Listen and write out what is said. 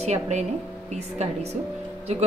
પછી આપણે એને પીસ કાઢીશું. જો.